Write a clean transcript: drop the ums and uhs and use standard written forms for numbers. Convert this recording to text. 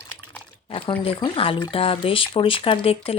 এখন দেখুন আলুটা বেশ পরিষ্কার দেখতে।